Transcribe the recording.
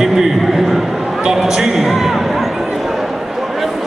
Equipe Top Team.